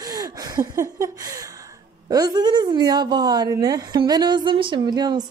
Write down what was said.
Özlediniz mi ya Bahar'ını? Ben özlemişim biliyor musun?